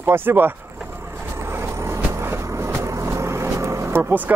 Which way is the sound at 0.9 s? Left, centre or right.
Right.